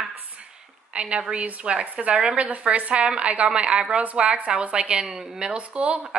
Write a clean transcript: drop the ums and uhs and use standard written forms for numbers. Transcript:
I never used wax because I remember the first time I got my eyebrows waxed, I was like in middle school.